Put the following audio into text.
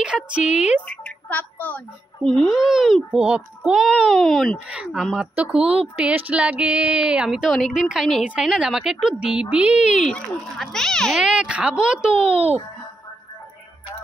খাচ্ছিস? Popcorn. Popcorn আমার তো খুব টেস্ট লাগে, আমি তো অনেকদিন খাইনি। এই সাইনাজ, আমাকে একটু দিবি? খাবে? হ্যাঁ, খাবো তো।